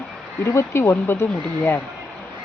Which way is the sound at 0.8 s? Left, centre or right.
Left.